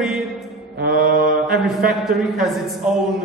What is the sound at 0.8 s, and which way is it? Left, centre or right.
Mantra, right.